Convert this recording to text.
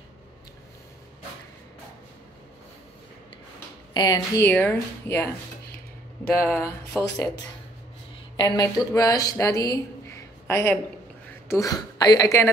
And here, yeah, the faucet. And my toothbrush, Daddy, I have to, I cannot.